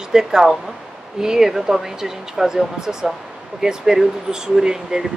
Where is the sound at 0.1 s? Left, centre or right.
Centre.